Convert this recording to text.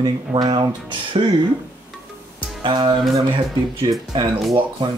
Winning round 2. And then we had Bibjib and Lachlan